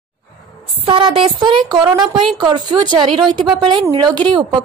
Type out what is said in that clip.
ସାରା ଦେଶରେ କରୋନା ପାଇଁ କର୍ଫ୍ୟୁ ଜାରି ରହିଥିବା ବେଳେ ନୀଳଗିରି।